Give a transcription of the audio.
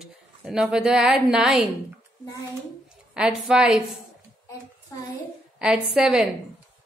Now further add 9. 9. Add 5. Add 5. Add 7.